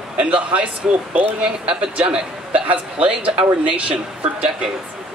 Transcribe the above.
And the high school bullying epidemic that has plagued our nation for decades.